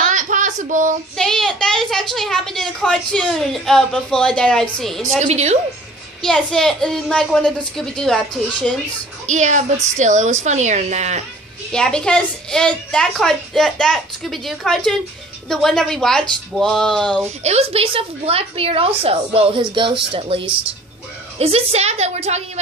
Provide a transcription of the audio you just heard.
Not possible. That has actually happened in a cartoon before that I've seen. Scooby-Doo? Yes, in like one of the Scooby-Doo adaptations. Yeah, but still, it was funnier than that. Yeah, because that Scooby-Doo cartoon, the one that we watched, whoa. It was based off of Blackbeard also. Well, his ghost, at least. Is it sad that we're talking about